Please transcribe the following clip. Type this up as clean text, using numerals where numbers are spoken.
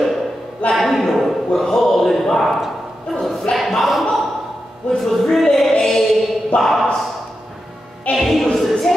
Like we know it, with a hull in the bottom. It was a flat bottom boat, which was really a box. And he was to